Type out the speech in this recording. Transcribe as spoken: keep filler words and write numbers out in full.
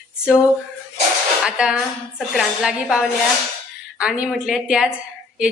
So आतां सक्रांत लागीं पावल्या आनी म्हटलें त्याच.